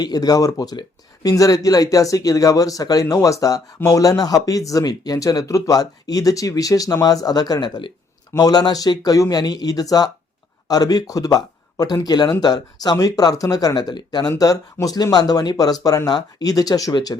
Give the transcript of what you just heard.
ईदगाहवर पोहोचले. पिंजर येथील ऐतिहासिक ईदगाहवर सकाळी 9 वाजता मौलाना हाफिज जमील यांच्या नेतृत्वात ईदची विशेष नमाज अदा करण्यात आली. मौलाना शेख कयूम यांनी ईदचा अरबी खुतबा पठण केल्यानंतर सामूहिक प्रार्थना करण्यात आली. त्यानंतर मुस्लिम बांधवांनी परस्परांना ईदच्या शुभेच्छा.